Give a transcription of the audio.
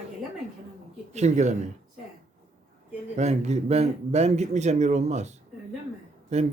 Gelemem Kenan. Gitti. Kim gelemiyor? Sen. Ben gitmeyeceğim yer olmaz. Öyle mi? Benim.